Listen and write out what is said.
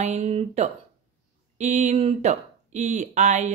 Int, int, EI.